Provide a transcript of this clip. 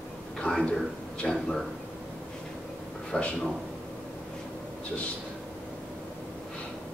Kinder, gentler, professional, just.